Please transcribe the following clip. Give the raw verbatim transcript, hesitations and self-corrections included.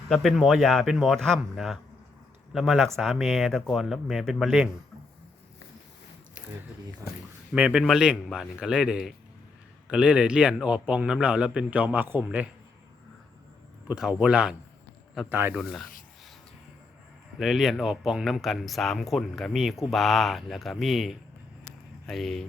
เลาเป็นหมอยาเป็นหมอธรรมนะ เลามารักษาแม่แต่ก่อนแล้วแม่เป็นมะเร็ง เออพอดีครับ แม่เป็นมะเร็งบาดนี้ก็เลยได้ ก็เลยได้เรียนออปองนำเลาเลาเป็นจอมอาคมเดะ ผู้เฒ่าโบราณเลาตายโดนล่ะ เลยเรียนออปองนำกันสามคนก็มีครูบาแล้วก็มี ไอ้